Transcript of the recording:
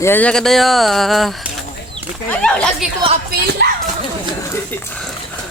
Yan siya kadayo. Ayaw lagi ko apil.